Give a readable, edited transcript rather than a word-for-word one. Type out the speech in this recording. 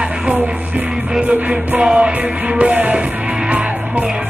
At home she's looking for interest. At home.